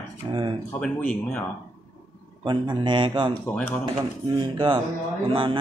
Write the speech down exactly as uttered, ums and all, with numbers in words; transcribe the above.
เออ เขาเป็นผู้หญิงไหมเหรอ คนนั่นแหละก็ ส่งให้เขาทำ ก็อืมก็ประมาณนั้น